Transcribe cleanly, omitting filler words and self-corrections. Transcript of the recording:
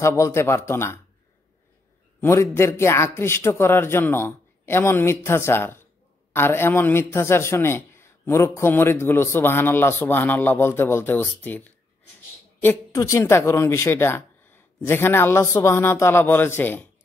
বলতে পারত না। মুরিদদেরকে আকৃষ্ট করার জন্য এমন মিথ্যাচার, আর এমন মিথ্যাচার শুনে মূর্খ মুরিদগুলো সুবহানাল্লাহ সুবহানাল্লাহ বলতে বলতে অস্থির। একটু চিন্তা করুন বিষয়টা, যেখানে আল্লাহ সুবহানাহু ওয়া তাআলা বলেছে।